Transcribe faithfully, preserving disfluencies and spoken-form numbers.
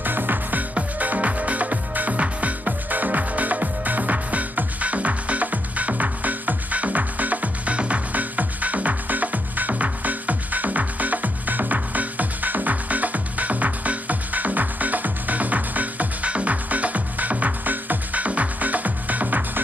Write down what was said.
(no speech)